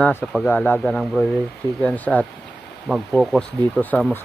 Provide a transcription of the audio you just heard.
Sa pag-aalaga ng broiler chickens at mag-focus dito sa.